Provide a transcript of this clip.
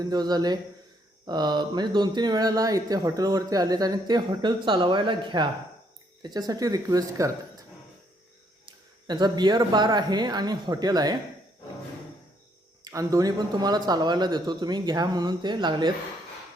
दिवस झाले, म्हणजे 2-3 वेळाला इथे हॉटेलवरती आलेत आणि ते हॉटेल चालवायला घ्या त्याच्यासाठी रिक्वेस्ट करतात. त्यांचा बिअर बार आहे आणि हॉटेल आहे आणि दोन्ही पण तुम्हाला चालवायला देतो, तुम्ही घ्या म्हणून ते लागलेत.